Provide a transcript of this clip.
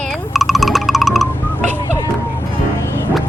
น